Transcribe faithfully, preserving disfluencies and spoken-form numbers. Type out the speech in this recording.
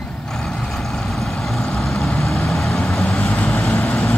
(no speech)